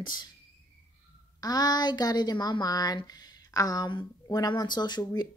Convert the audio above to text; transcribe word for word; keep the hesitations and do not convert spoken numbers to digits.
I got it in my mind, um, when I'm on social re-